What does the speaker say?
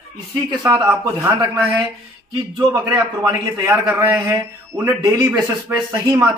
इसी के साथ आपको ध्यान रखना है कि जो बकरे आप कुर्बानी के लिए तैयार कर रहे हैं उन्हें डेली बेसिस पे सही मात्रा।